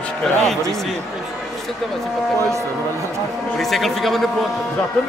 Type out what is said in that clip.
Varinhos, sim. Isto é que estava sempre a atacar. Por isso é que ele ficava na ponta. Exatamente.